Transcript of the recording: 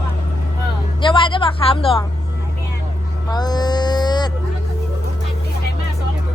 อย่าว่าจะบักขามดอง เปิด